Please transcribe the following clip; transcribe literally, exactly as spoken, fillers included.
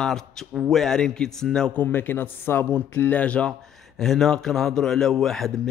واعرين كيتسناوكم، ماكينة الصابون، الثلاجة. هنا كنهضروا على واحد.